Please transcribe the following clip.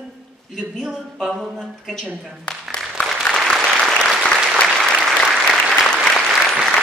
Людмила Павловна Ткаченко.